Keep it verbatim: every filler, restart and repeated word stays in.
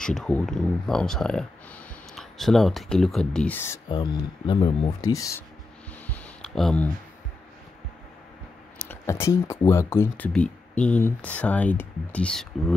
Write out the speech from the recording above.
Should hold, we will bounce higher. So now take a look at this. Um, let me remove this. Um, I think we are going to be inside this.